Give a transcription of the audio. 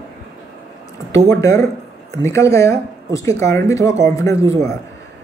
तो वो डर निकल गया, उसके कारण भी थोड़ा कॉन्फिडेंस लूज हुआ।